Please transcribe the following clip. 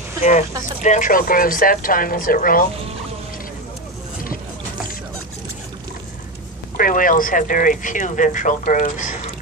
Yeah, ventral grooves that time, is it, Roll? Gray whales have very few ventral grooves.